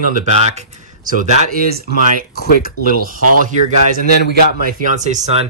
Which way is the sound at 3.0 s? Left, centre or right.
Right.